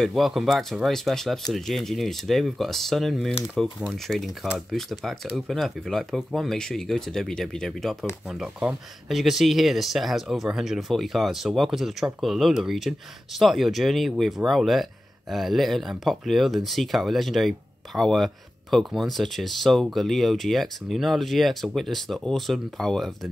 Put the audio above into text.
Welcome back to a very special episode of GNG News. Today we've got a Sun and Moon Pokemon trading card booster pack to open up. If you like Pokemon, make sure you go to www.pokemon.com. As you can see here, this set has over 140 cards. So welcome to the tropical Alola region. Start your journey with Rowlet, Litten and Popplio, then seek out a legendary power Pokemon such as Solgaleo GX and Lunala GX and witness the awesome power of the